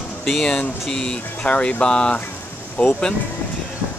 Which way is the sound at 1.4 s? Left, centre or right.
Left.